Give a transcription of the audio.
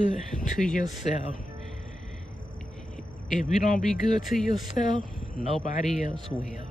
To yourself. If you don't be good to yourself, nobody else will.